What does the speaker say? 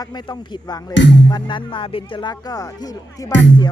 กษ์ไม่ต้องผิดหวังเลย วันนั้นมาเบญจลักษ์ก็ที่บ้านเสียว